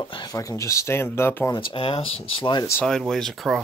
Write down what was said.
If I can just stand it up on its ass and slide it sideways across.